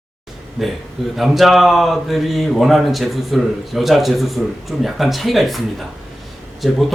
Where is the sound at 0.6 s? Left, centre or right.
Centre.